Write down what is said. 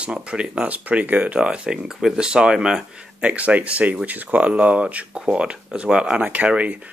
That's pretty good, I think, with the Syma X8C, which is quite a large quad as well, and I carry